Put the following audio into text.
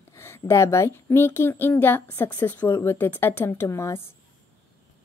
thereby making India successful with its attempt to Mars.